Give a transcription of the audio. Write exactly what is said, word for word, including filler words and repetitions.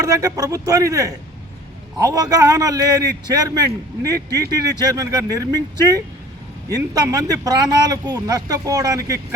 అంటే ప్రభుత్వానిదే. అవగాహన లేని చైర్మన్ని టీటీడీ చైర్మన్గా నిర్మించి ఇంతమంది ప్రాణాలకు నష్టపోవడానికి.